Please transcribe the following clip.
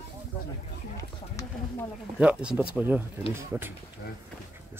Ja, ist ein Platz bei hier, kenn ich. Gut.